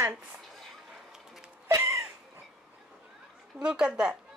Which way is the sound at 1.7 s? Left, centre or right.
Right.